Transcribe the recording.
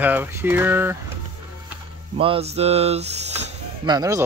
Have here Mazdas. Man, there's a